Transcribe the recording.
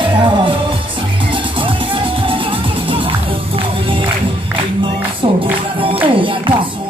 So, 2, 1.